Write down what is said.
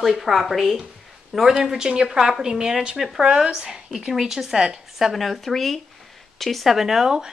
Property, Northern Virginia Property Management Pros. You can reach us at 703-270.